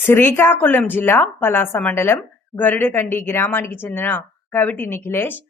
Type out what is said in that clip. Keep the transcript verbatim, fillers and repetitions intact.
శ్రీకాకుళం జిల్లా పలాస మండలం గరుడకండి గ్రామానికి చెందిన కవిటి నిఖిలేష్.